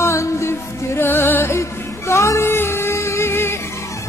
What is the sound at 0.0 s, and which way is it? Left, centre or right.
Music, left.